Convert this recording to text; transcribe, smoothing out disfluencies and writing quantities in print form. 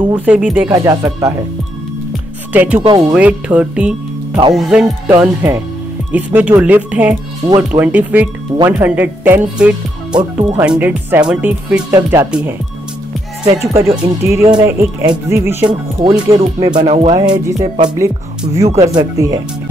दूर से भी देखा जा सकता है। स्टैचू का वेट 30,000 टन है। इसमें जो लिफ्ट है वो 20 फीट, 110 फीट और 270 फीट तक जाती हैं। स्टैचू का जो इंटीरियर है एक एग्जीबिशन हॉल के रूप में बना हुआ है जिसे पब्लिक व्यू कर सकती है।